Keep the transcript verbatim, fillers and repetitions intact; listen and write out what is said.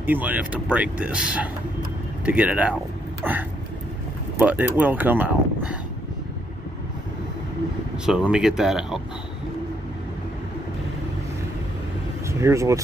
You might have to break this to get it out, but it will come out. So let me get that out. So here's what's